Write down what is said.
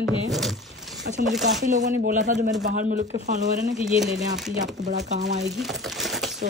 है। अच्छा, मुझे काफ़ी लोगों ने बोला था जो मेरे बाहर मुल्क के फॉलोअर हैं ना कि ये ले लें आप, ये आपको बड़ा काम आएगी। सो।